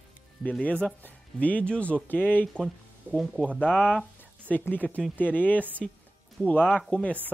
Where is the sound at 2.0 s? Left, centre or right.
Left.